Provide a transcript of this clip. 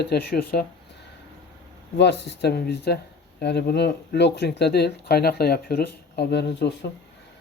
Yaşıyorsa var sistemi bizde. Yani bunu lockring'le değil, kaynakla yapıyoruz. Haberiniz olsun.